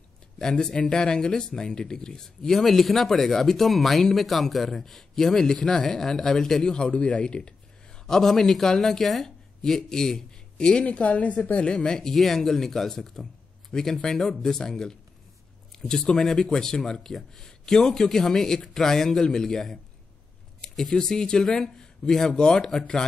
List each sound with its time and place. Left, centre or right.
0.4 s speech: centre
2.2 s speech: centre
6.9 s speech: left
8.1 s speech: centre
10.6 s a woman's voice: left
11.7 s speech: centre